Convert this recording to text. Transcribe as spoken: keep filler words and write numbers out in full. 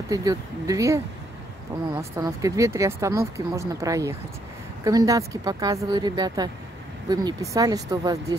Идет две, по-моему, остановки. Две-три остановки можно проехать. Комендантский показываю, ребята. Вы мне писали, что у вас здесь.